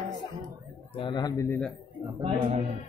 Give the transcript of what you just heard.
Yala hal bilila.